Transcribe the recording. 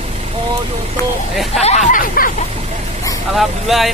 Oh, YouTube. Alhamdulillah.